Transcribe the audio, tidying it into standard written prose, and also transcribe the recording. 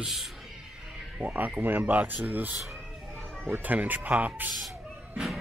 More Aquaman boxes, more 10-inch pops.